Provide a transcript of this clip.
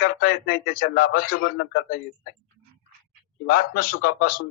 करता येत नाही, त्याच्या लाभाचं वर्णन करता येत नाही किंवा आत्मसुखापासून.